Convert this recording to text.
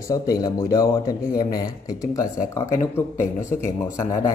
Số tiền là 10 đô ở trên cái game này thì chúng ta sẽ có cái nút rút tiền nó xuất hiện màu xanh ở đây.